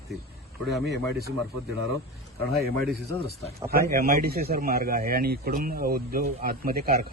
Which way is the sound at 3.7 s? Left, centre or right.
Right.